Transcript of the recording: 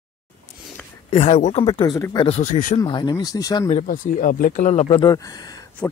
Hi, welcome back to Exotic Pet Association. My name is Nishan. मेरे पास ये black colour Labrador.